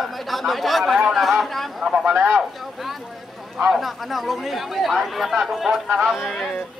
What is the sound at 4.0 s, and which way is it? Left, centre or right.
Speech, centre.